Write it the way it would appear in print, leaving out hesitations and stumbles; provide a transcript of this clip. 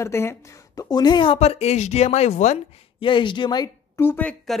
करते हैं तो उन्हें यहाँ पर HDMI 1 या HDMI 2 पे